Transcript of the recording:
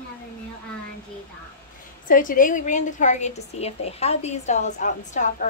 Have a new OMG doll. So today we ran to Target to see if they had these dolls out in stock or